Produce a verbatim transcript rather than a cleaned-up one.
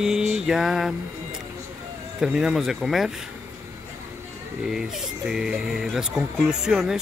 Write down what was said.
Y ya terminamos de comer. Este, las conclusiones.